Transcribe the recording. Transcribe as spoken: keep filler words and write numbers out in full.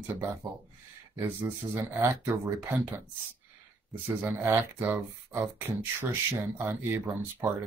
To Bethel is this is an act of repentance. This is an act of, of contrition on Abram's part.